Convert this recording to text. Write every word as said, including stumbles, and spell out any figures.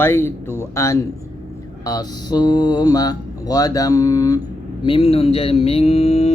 আন আসুমা গদাম। মিম নুন জের মিং।